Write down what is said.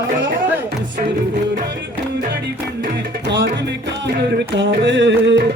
തൃശ്ശൂർ പൂരടി പെണ്ണെ പാറമേക്കാവൊരു കാവ്.